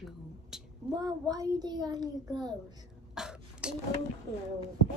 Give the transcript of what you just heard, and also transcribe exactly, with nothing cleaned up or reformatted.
Shoot. Why, why you take off your clothes?